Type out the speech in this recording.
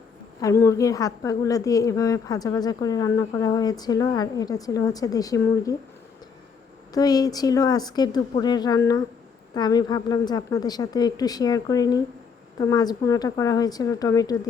আর মুরগির হাত পাগুলো দিয়ে এভাবে ভাজা ভাজা করে রান্না করা হয়েছিল। আর এটা ছিল হচ্ছে দেশি মুরগি। তো এই ছিল আজকের দুপুরের রান্না। তা আমি ভাবলাম যে আপনাদের সাথেও একটু শেয়ার করে নিই। তো মাছ ভুনাটা করা হয়েছিল টমেটো দিয়ে।